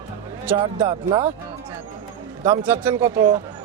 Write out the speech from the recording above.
চার দাঁত না? দাম চাচ্ছেন কত?